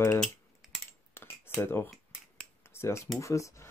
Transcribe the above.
Weil es halt auch sehr smooth ist.